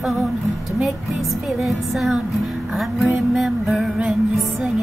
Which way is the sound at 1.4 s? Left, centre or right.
Centre.